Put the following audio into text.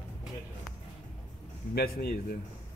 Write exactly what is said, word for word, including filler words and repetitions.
Вмятина есть, да.